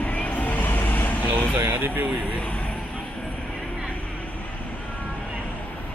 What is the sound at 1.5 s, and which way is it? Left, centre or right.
Speech, right.